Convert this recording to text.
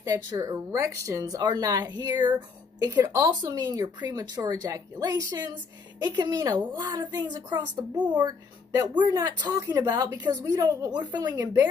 That your erections are not here. It could also mean your premature ejaculations. It can mean a lot of things across the board that we're not talking about because we're feeling embarrassed.